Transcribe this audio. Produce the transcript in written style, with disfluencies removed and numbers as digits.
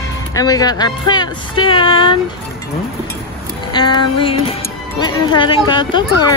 And we got our plant stand. And we went ahead and got the